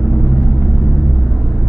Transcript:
(no speech)